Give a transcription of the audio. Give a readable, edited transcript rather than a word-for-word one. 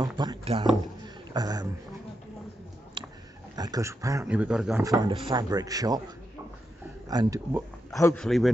Back down, because apparently we've got to go and find a fabric shop, and hopefully we're